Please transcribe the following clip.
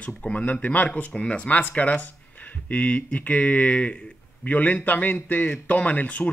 Subcomandante Marcos con unas máscaras y que violentamente toman el sur.